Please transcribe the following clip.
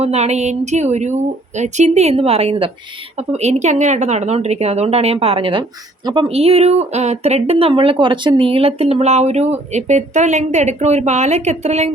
എന്നാണ് എന്റെ ഒരു ചിന്തയെന്ന് പറയുന്നത്. അപ്പം എനിക്കങ്ങനെ കേട്ടോ നടന്നുകൊണ്ടിരിക്കുന്നത്, അതുകൊണ്ടാണ് ഞാൻ പറഞ്ഞത്. അപ്പം ഈ ഒരു ത്രെഡ് നമ്മൾ കുറച്ച് നീളത്തിൽ നമ്മൾ ആ ഒരു ഇപ്പം എത്ര ലെങ്ത് എടുക്കണം, ഒരു മാലയ്ക്ക് എത്ര ലെങ്ത്.